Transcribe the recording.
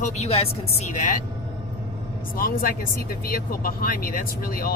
Hope you guys can see that. As long as I can see the vehicle behind me, that's really all.